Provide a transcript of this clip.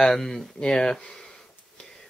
Yeah.